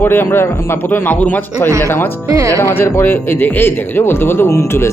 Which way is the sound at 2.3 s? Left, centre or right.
Right.